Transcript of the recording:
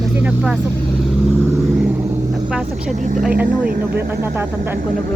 Kasi nagpasok siya dito ay ano eh, natatandaan ko.